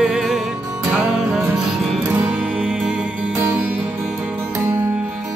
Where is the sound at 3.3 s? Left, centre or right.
Right.